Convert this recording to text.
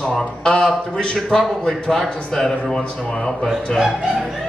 Song. We should probably practice that every once in a while, but.